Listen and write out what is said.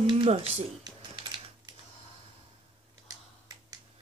Mercy.